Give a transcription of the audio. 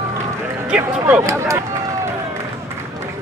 Get through!